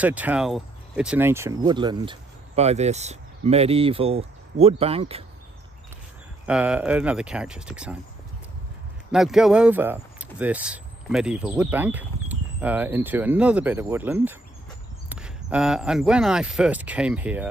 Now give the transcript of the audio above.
Tell it's an ancient woodland by this medieval woodbank, another characteristic sign. Now go over this medieval woodbank into another bit of woodland. And when I first came here,